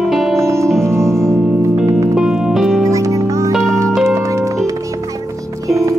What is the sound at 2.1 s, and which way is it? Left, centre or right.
Music, centre.